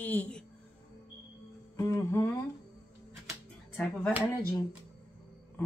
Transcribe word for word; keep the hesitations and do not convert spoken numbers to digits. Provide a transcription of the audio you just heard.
Mm-hmm. Type of an energy.